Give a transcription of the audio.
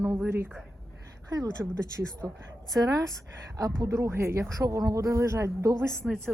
Новий рік. Хай лучше буде чисто. Це раз. А по-друге, якщо воно буде лежати до весни, це.